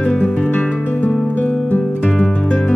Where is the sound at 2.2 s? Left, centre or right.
Left.